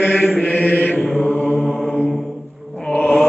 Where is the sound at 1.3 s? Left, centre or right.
Left.